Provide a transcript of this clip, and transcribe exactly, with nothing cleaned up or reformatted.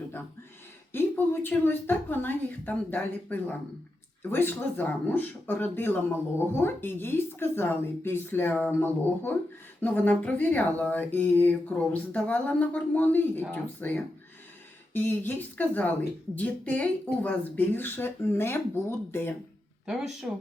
Сюди. І вийшло так, вона їх там далі пила. Вийшла замуж, родила малого, і їй сказали після малого, ну, вона провіряла і кров здавала на гормони, і геть Так. усе. І їй сказали: "Дітей у вас більше не буде". Та ви що?